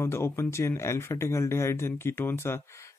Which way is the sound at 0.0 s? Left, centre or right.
Left.